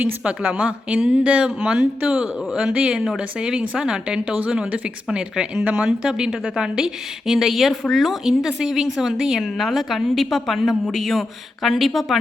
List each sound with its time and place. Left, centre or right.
0.3 s a woman's voice: right
2.0 s speech: right
5.8 s a woman's voice: centre
7.3 s speech: centre